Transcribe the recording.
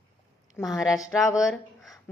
महाराष्ट्रावर.